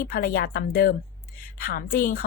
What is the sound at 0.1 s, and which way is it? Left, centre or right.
A woman's voice, left.